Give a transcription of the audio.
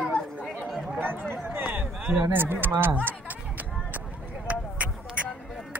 சரி அண்ணே, தூக்குமா?